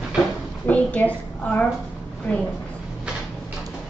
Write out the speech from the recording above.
We guess our dreams.